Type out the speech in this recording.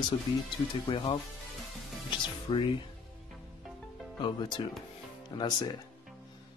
This would be 2 take away a half, which is 3 over 2. And that's it.